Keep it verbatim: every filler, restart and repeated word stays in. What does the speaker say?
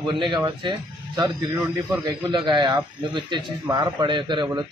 बोलने के बाद से sir three twenty four कहीं को लगाए आप, मेरे को इतनी अच्छी मार पड़े करे बोले।